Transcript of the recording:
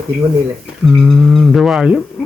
กินวันนี้แหละ แปลว่า